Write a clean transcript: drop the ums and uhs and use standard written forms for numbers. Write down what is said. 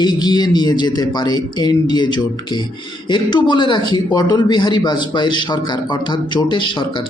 এগিয়ে নিয়ে যেতে পারে এনডিএ জোটকে। একটু বলে রাখি, অটল বিহারী বাজপেয়ীর সরকার অর্থাৎ জোটের সরকার।